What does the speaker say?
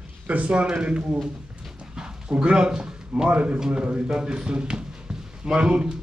Persoanele cu grad mare de vulnerabilitate sunt mai mult.